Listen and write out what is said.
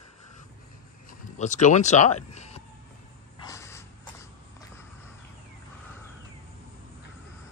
Let's go inside.